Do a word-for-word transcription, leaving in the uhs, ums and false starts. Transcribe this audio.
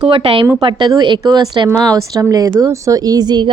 ఎక్కువ టైము పట్టదు, ఎక్కువ శ్రమ అవసరం లేదు. సో ఈజీగా.